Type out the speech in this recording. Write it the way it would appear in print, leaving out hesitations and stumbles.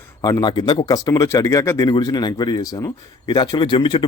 And నాకు ఇందాక ఒక కస్టమర్ వచ్చి అడిగాక దీని గురించి నేను ఎంక్వైరీ చేశాను. ఇది యాక్చువల్గా జమ్మి చెట్టు.